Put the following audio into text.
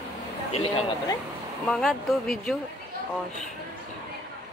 Dili ka nga to. Mga to video. Oh.